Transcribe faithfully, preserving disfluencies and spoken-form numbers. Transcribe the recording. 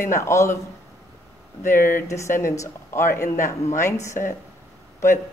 That all of their descendants are in that mindset, but.